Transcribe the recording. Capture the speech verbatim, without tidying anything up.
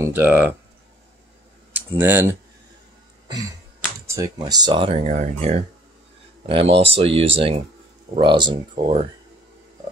And, uh, and then take my soldering iron here, and I'm also using rosin core.